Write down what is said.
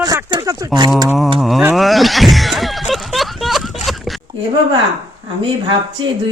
ডাক্তারের কাছে। এ বাবা, আমি ভাবছি দুই।